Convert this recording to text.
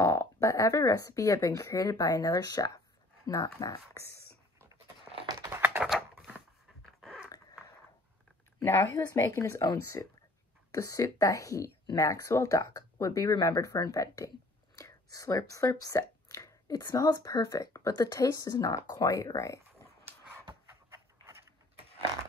All, but every recipe had been created by another chef, not Max. Now he was making his own soup, the soup that he, Maxwell Duck, would be remembered for inventing. Slurp, slurp, sip. It smells perfect, but the taste is not quite right.